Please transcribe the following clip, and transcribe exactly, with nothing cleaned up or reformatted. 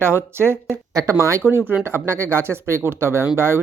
হচ্ছে একটা মাইক্রোনিউট্রিয়েন্ট আপনাকে গাছে স্প্রে করতে হবে। আমি বায়ো।